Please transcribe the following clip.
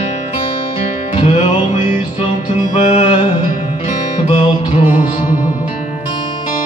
Tell me something bad about Tulsa.